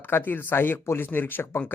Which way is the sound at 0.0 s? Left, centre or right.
Left.